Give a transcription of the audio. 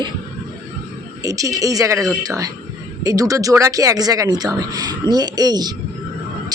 এই ঠিক এই জায়গাটা ধরতে হয়, এই দুটো জোড়াকে এক জায়গায় নিতে হবে, নিয়ে এই।